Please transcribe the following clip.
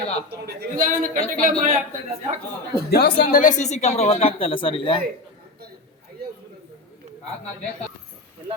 ನಿಧಾನ ಕಟ್ಟೆಗಳೇ ಮಾಯ ಆಗ್ತಾ ಇದೆ. ಅದು ಯಾಕೆ? ದೇವಸ್ಥಾನದಲ್ಲೇ CC camera work ಆಗ್ತಾ ಇಲ್ಲ ಸರ್ ಇಲ್ಲಿ.